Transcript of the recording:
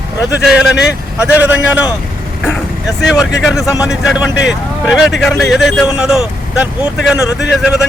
రద్దు చేయాలని, అదేవిధంగాను ఎస్సీ వర్గీకరణకు సంబంధించినటువంటి ప్రైవేటీకరణ ఏదైతే ఉన్నదో దాన్ని పూర్తిగా రద్దు చేసే విధంగా.